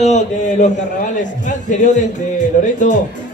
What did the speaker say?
De los carnavales anteriores de Loreto.